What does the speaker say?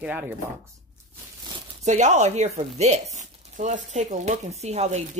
Get out of here, box. So y'all are here for this. So let's take a look and see how they did.